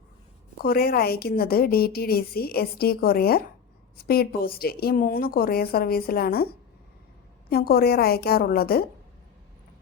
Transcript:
Courier അയക്കുന്നത് DTDC, SD courier, speed post, ഈ മൂന്ന് കൊറിയർ സർവീസിലാണ് ഞാൻ കൊറിയർ അയക്കാറുള്ളത്.